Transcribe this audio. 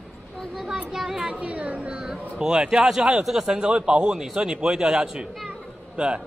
就是快掉下去了呢？不会掉下去，它有这个绳子会保护你，所以你不会掉下去。对。